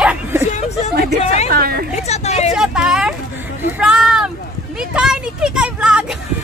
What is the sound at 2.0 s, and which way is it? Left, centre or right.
Speech, left.